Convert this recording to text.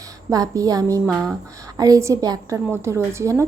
বাপি, আমি, মা। আর এই যে ব্যাগটার মধ্যে রয়েছে জানো।